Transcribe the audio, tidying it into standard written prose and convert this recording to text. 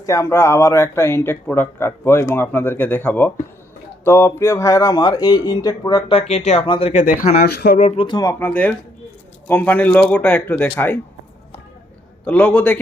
আজকে আমরা আবারও একটা ইনটেক প্রোডাক্ট কাটবো এবং আপনাদেরকে দেখাবো। তো প্রিয় ভাইয়েরা আমার, এই ইনটেক প্রোডাক্টটা কেটে আপনাদেরকে দেখানোর সর্বপ্রথম আপনাদের কোম্পানির লোগোটা একটু দেখাই। তো লোগো দেখে।